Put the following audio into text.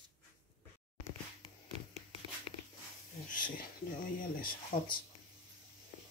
You see, the oil is hot.